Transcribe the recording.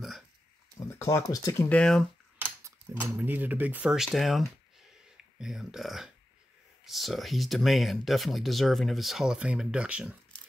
When the clock was ticking down and when we needed a big first down. And so he's the man, definitely deserving of his Hall of Fame induction.